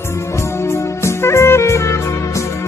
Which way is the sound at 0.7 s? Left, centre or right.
Left.